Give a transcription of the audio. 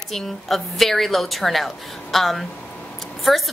A very low turnout. First of